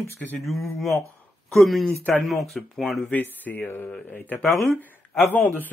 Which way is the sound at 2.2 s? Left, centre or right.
Centre.